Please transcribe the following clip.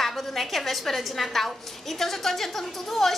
Sábado, né, que é véspera de Natal. Então já tô adiantando tudo hoje.